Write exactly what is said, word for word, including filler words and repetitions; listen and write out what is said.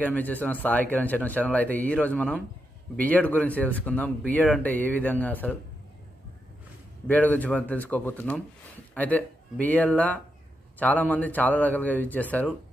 మీరు చేస్తున్న సాయి కిరణ్ చరణ్ ఛానల్. అయితే ఈరోజు మనం బిఎడ్ గురించి తెలుసుకుందాం. బిఎడ్ అంటే ఏ విధంగా అసలు బిఎడ్ గురించి మనం తెలుసుకోబోతున్నాం. అయితే బిఎడ్లా చాలామంది చాలా రకాలుగా యూజ్ చేస్తారు.